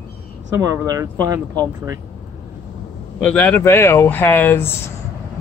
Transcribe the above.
Somewhere over there. It's behind the palm tree. But Adaveo has